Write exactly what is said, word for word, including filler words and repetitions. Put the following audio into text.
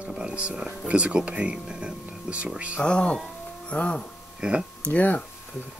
About his uh, physical pain and the source. Oh, oh. Yeah? Yeah. Physical.